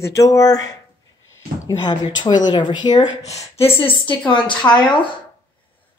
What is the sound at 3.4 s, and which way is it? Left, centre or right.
Speech, left.